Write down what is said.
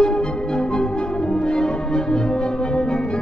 (no speech)